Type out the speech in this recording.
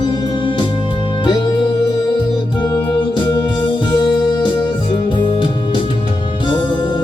내 구주 예수를.